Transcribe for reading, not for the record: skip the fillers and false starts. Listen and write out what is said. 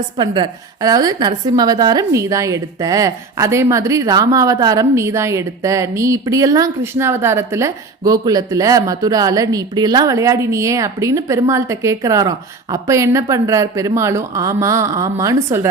பண்றார். அதாவது நரசிம்ம அவதாரம் நீ தான் எடுத்த, அதே மாதிரி ராமாவதாரம் நீ தான் எடுத்த, நீ இப்படியெல்லாம் கிருஷ்ணாவதாரத்துல கோகுலத்துல மதுரால நீ இப்படியெல்லாம் விளையாடினியே அப்படின்னு பெருமாள்கிட்ட கேட்கிறாராம். அப்ப என்ன பண்றார் பெருமாளும் ஆமா ஆமான்னு சொல்றார்.